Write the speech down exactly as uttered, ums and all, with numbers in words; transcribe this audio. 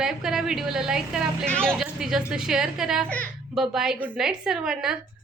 Subscribe करा, व्हिडिओला like करा, आपले व्हिडिओ जास्तीत जास्त शेअर करा. Bye, good night सर्वांना.